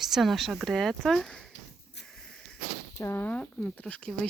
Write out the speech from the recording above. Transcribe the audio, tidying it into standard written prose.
Це наша Грета. Так, ну трошки вище.